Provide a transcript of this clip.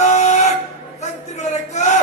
ಸಂತ್ರಿಗಳ.